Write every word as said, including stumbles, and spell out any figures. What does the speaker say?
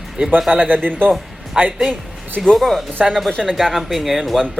Iba talaga din to. I think, siguro, sana ba siya nagka-campaign ngayon? One.